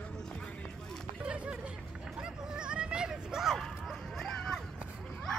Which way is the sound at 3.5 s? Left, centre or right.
Centre.